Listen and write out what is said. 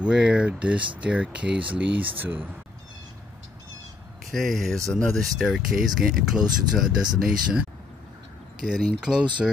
Where this staircase leads to. Okay, here's another staircase getting closer to our destination. Getting closer.